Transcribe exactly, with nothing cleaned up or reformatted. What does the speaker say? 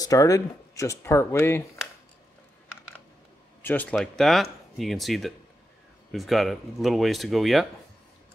Started just part way, just like that. You can see that we've got a little ways to go yet.